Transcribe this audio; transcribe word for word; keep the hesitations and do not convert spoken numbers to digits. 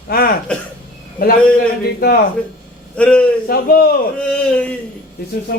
Ah, malapit ka lang dito. Aray! Sabo! Aray! Isusubo.